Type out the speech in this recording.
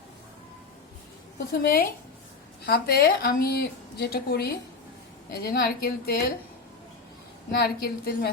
প্রথমেই হাতে আমি যেটা করি, এই যে নারকেল তেল।